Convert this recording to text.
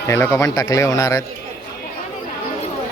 हे लोक पण टकले होणार आहेत.